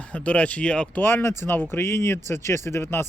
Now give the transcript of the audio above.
До речі, є актуальна. Ціна в Україні, це чистий 19.